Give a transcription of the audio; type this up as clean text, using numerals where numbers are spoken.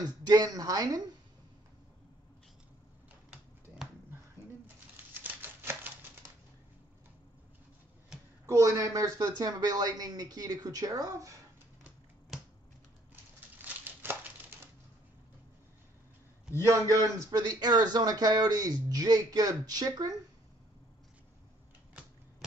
Danton Heinen. Danton Heinen. Goalie Nightmares for the Tampa Bay Lightning, Nikita Kucherov. Young Guns for the Arizona Coyotes, Jakob Chychrun.